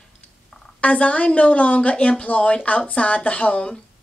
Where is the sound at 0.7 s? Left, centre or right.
Left.